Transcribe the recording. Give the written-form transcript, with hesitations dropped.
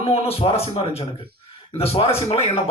ஒன்று சுவாரஸ்யமாக இருந்துச்சு எனக்கு. இந்த சுவாரஸ்யமெல்லாம் என்ன.